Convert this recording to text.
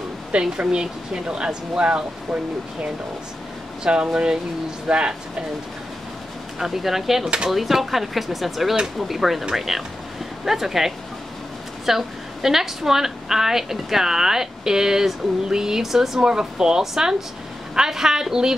thing from Yankee Candle as well for new candles. So I'm going to use that and I'll be good on candles. Oh, these are all kind of Christmas scents, so I really won't be burning them right now. That's okay. So the next one I got is Leaves. So this is more of a fall scent. I've had Leaves.